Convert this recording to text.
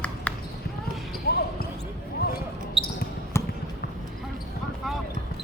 8-4.